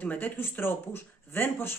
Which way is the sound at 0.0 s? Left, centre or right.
Left.